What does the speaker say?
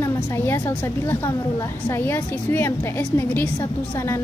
Nama saya Salsabilah Kamarullah. Saya siswi MTS Negeri 1 Sanan.